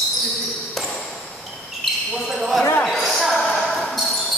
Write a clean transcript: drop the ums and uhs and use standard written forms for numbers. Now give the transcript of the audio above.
Ya.